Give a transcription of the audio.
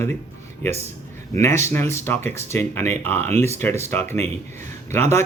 అది yes, national stock exchange అనే ఆ అన్లిస్టెడ్ స్టాక్ని రాధా.